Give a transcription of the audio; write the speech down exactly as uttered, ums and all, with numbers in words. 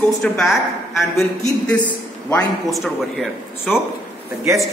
Coaster back and we'll keep this wine coaster over here. So the guest.